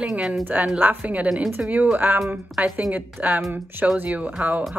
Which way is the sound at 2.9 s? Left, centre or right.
Right.